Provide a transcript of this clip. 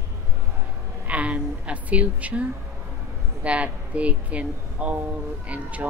And a future that they can all enjoy.